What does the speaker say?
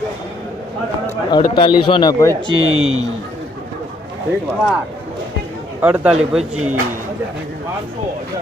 4825, 4825.